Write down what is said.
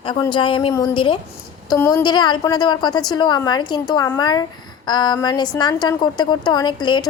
এখন যাই আমি মন্দিরে। তো মন্দিরে আলপনা দেওয়ার কথা ছিল আমার, কিন্তু আমার মানে স্নান টান করতে করতে অনেক লেট।